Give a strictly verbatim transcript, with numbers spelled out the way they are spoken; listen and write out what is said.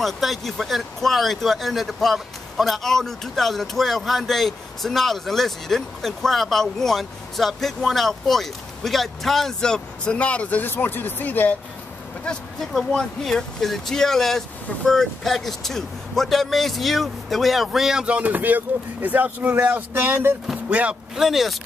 I want to thank you for inquiring through our internet department on our all-new two thousand twelve Hyundai Sonatas. And listen, you didn't inquire about one, so I picked one out for you. We got tons of Sonatas. I just want you to see that. But this particular one here is a G L S Preferred Package two. What that means to you, that we have rims on this vehicle. It's absolutely outstanding. We have plenty of